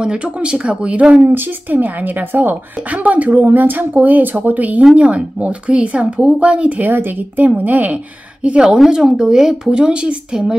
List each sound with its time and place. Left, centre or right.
0.0 s speech: centre
1.2 s speech: right; by 10.5 s centre